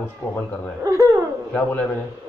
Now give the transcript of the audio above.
उसको अमल करना है। क्या बोला है मैंने?